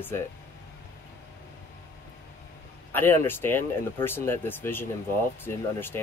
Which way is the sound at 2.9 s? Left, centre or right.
Centre.